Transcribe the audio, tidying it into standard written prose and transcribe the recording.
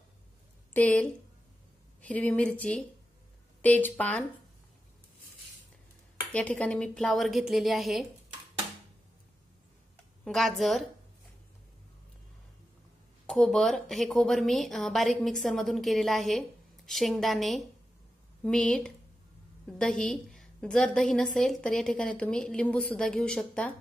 तेल, हिरवी मिरची, तेजपान. या ठिकाणी मी फ्लावर घेतलेली आहे, गाजर, खोबर, हे खोबर मी बारीक मिक्सरमधून केलेलं आहे, शेंगदाणे, मीठ, दही. जर दही नसेल तर या ठिकाणी तुम्ही लिंबू सुद्धा घेऊ शकता.